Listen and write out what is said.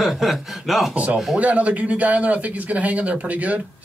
No. So, but we got another new guy in there. I think he's going to hang in there pretty good.